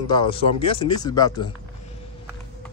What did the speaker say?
So I'm guessing this is about the